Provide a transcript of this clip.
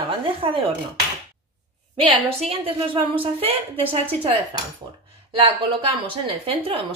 Bandeja de horno. Mirad, los siguientes los vamos a hacer de salchicha de Frankfurt. La colocamos en el centro, hemos